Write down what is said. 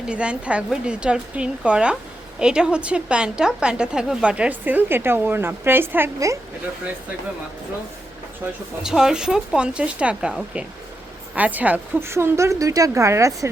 Design থাকবে, digital print করা। এটা হচ্ছে প্যান্টটা, প্যান্টটা থাকবে বাটার সিল্ক, এটা ওড়না। প্রাইস থাকবে? এটার প্রাইস থাকবে মাত্র 650। 650 টাকা। ওকে, আচ্ছা, খুব সুন্দর দুইটা গাড়া।